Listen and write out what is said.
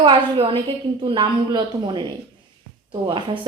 আসবে অনেকে, কিন্তু নামগুলো তো মনে নেই। তো।